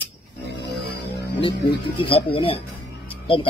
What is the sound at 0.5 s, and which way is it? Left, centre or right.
Music, left.